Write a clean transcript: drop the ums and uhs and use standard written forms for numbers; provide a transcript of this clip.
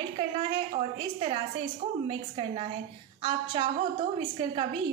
करना है और इस तरह से इसको मिक्स करना है। आप चाहो तो विस्कर का भी।